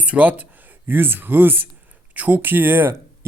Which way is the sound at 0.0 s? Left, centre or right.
Centre.